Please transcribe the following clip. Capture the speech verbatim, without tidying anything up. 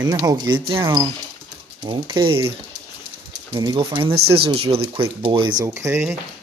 No, get down. Okay. Let me go find the scissors really quick, boys, okay?